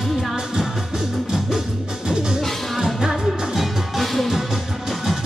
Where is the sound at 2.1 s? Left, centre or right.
Centre.